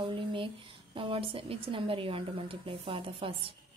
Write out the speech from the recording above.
How will you make? Now which number you want to multiply for the first?